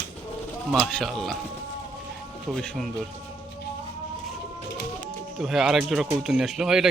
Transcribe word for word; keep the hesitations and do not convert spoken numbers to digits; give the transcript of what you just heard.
মাশাআল্লাহ, খুবই সুন্দর। তো ভাই, আর এক জোড়া কবুতর নিয়ে আসলো ভাই, এটা।